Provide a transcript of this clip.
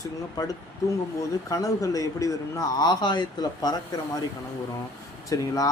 படுத்து தூங்கும்போது கனவுகளில் எப்படி வரும்னா ஆகாயத்தில் பறக்கிற மாதிரி கனவு வரும், சரிங்களா?